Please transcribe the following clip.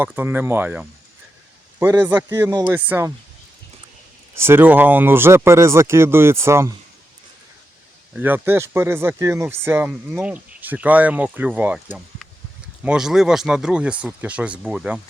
Факту немає. Перезакинулися. Серега он уже перезакидується. Я теж перезакинувся. Ну, чекаємо клюваки. Можливо ж, на другі сутки щось буде.